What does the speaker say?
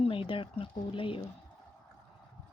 May dark na kulay oh.